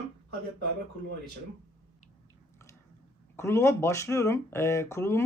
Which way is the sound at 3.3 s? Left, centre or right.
Centre.